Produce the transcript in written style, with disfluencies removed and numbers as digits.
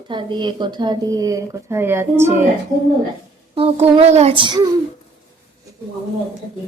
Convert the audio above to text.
কোথা দিয়ে কোথা দিয়ে কোথায় যাচ্ছে? ও, কুমড়ো গাছ।